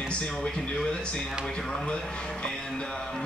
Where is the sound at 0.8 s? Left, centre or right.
Centre.